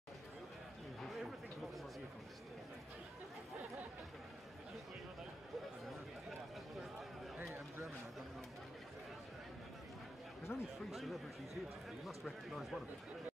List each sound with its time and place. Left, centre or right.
1.0 s a sound: centre
10.5 s chatter: left
10.9 s speech: centre